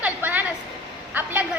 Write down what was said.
कल्पना नसते. आपल्या.